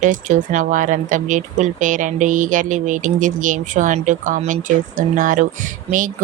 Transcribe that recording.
చూసిన వారంతా "Beautiful pair" and "Eagerly waiting this game show" అంటూ కామెంట్ చేస్తున్నారు. మీకు.